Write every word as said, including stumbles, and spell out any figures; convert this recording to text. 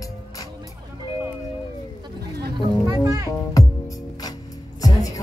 เธอที่